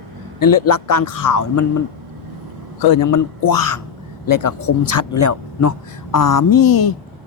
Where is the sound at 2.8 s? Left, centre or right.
Left.